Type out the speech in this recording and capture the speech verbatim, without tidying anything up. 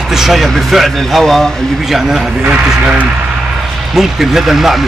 الشجر بفعل الهواء اللي بيجي عندنا نحن بأيام تشرين، ممكن هذا المعمل.